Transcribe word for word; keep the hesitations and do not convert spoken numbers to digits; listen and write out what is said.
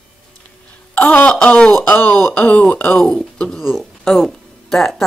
Oh, oh, oh, oh, oh, oh, that, that.